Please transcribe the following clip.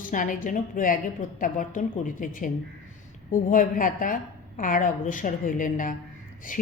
স্নানের জন্য প্রয়াগে প্রত্যাবর্তন করিতেছেন। উভয় ভ্রাতা আর অগ্রসর হইলেন না।